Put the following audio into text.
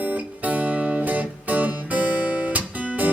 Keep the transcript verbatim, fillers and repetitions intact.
(no speech)